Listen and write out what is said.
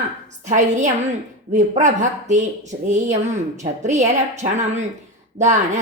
സ്ഥൈര്യം വിപ്രഭക്തി ശ്രീയം ക്ഷത്രിയലക്ഷണം. ദാന.